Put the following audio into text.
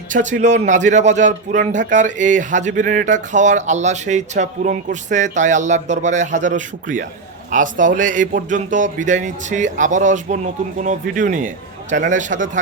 ইচ্ছা ছিল নাজিরা বাজার পুরান ঢাকার এই হাজি বিরিয়ানিটা খাওয়ার, আল্লাহ সেই ইচ্ছা পূরণ করছে, তাই আল্লাহর দরবারে হাজারো শুক্রিয়া। আজ তাহলে এই পর্যন্ত বিদায় নিচ্ছি, আবারও আসবো নতুন কোনো ভিডিও নিয়ে। চ্যানেলের সাথে।